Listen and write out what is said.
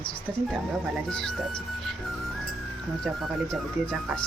সুস্থ আছেন তো? আমরাও ভালো আছি, সুস্থ আছি। আমার সকালে যাবতীয় যা কাজ।